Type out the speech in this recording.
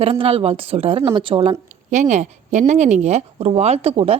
பிறந்தநாள் வாழ்த்து சொல்கிறாரு நம்ம சோழன். ஏங்க என்னங்க நீங்கள் ஒரு வாழ்த்து கூட